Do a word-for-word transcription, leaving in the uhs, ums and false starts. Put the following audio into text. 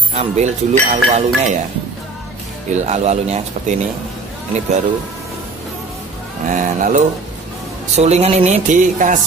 Ambil dulu alu-alunya ya. Ambil alu-alunya seperti ini. Ini baru. Nah, lalu sulingan ini dikasih.